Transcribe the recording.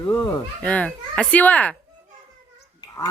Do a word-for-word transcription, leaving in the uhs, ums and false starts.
ಹಸಿವ.